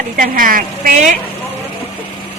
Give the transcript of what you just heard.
อีกต่างหากเป๊ะ